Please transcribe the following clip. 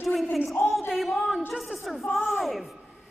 Doing things all day long just to survive.